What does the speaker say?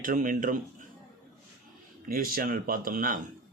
நேற்றும் இன்றும் news channel பார்த்தோம்னா.